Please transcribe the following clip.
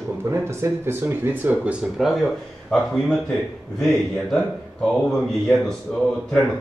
Komponenta, setite se onih viceva koje sam pravio, ako imate V1, pa ovo vam je trenutno.